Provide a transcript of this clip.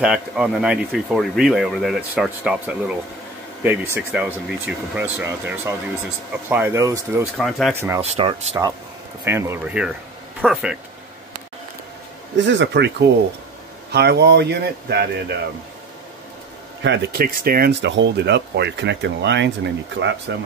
On the 9340 relay over there that starts stops that little baby 6000 BTU compressor out there. So all I'll do is just apply those to those contacts and I'll start stop the fan motor here. Perfect. This is a pretty cool Highwall unit that it had the kickstands to hold it up while you're connecting the lines, and then you collapse them.